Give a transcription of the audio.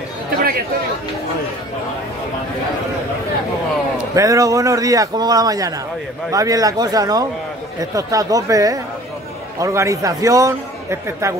Pedro, buenos días, ¿cómo va la mañana? Va bien la cosa, ¿no? Esto está a tope, ¿eh? Organización espectacular.